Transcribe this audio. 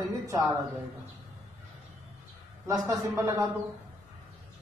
ये 4 आ जाएगा, प्लस का सिंबल लगा दो।